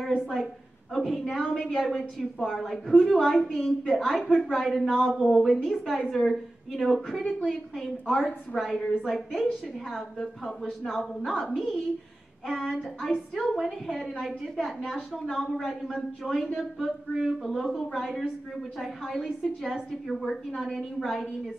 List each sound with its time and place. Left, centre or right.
0.9 s a woman's voice: centre
4.0 s a woman's voice: centre
4.3 s a woman's voice: centre
4.6 s a woman's voice: centre
14.2 s a woman's voice: centre